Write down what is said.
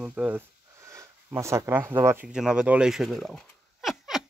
No to jest masakra. Zobaczcie, gdzie nawet olej się wylał.